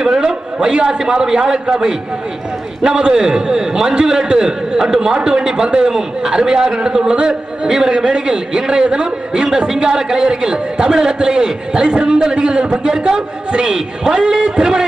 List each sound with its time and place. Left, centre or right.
1.0 s a man's voice: right